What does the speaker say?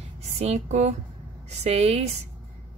5, 6.